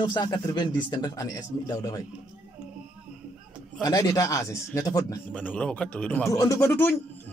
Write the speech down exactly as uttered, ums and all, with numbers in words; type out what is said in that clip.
Neuf cent quatre-vingt-dix ten ref année es mi Daouda Faye. Anda ɗeeta âge es nete fodna. Ndeɓanong refo kat. O ndeɓandu tuuñ.